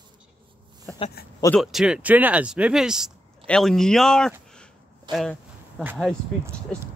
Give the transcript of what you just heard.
I don't know what train it is. Maybe it's LNER. High speed. It's